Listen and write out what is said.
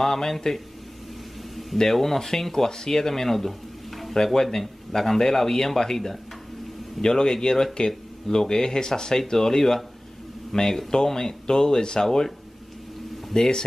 Aproximadamente de unos 5 a 7 minutos. Recuerden, la candela bien bajita. Yo lo que quiero es que lo que es ese aceite de oliva me tome todo el sabor de ese.